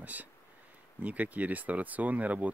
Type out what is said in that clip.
Никакие реставрационные работы.